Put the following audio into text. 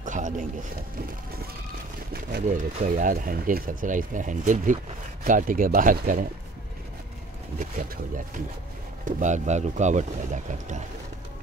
खा देंगे सब। अरे रुको यार, हैंडल ससुरा, इसमें हैंडल भी काट के बाहर करें, दिक्कत हो जाती है, बार बार रुकावट पैदा करता है।